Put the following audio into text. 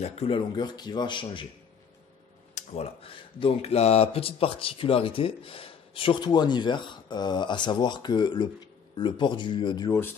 N'y a que la longueur qui va changer. Voilà. Donc la petite particularité, surtout en hiver, à savoir que le port du holster.